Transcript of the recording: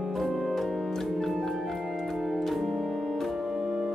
(no speech)